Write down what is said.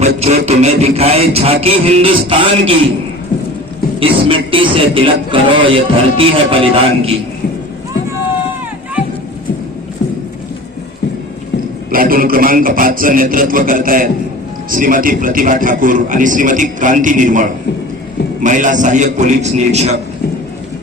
बच्चों, तुम्हें दिखाए झांकी हिंदुस्तान की, इस मिट्टी से तिलक करो, ये धरती है बलिदान की. प्लाटून क्रमांक 5चं नेतृत्व करतायत श्रीमती प्रतिभा ठाकूर आणि श्रीमती क्रांती निर्मळ, महिला सहाय्यक पोलीस निरीक्षक.